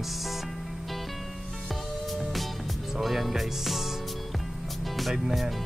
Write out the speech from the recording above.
So ayan guys, live na yan.